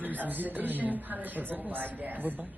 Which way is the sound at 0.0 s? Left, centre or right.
Right.